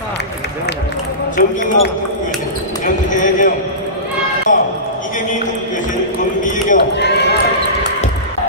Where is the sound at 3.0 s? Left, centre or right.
Left.